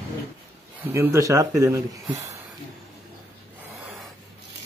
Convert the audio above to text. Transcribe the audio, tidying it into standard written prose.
ಎಂತ ಶಾರ್ಪ್ ಇದೆ ನೋಡಿ.